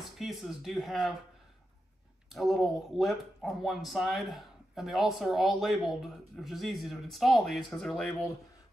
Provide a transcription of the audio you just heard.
These pieces do have a little lip on one side, and they also are all labeled, which is easy to install these because they're labeled.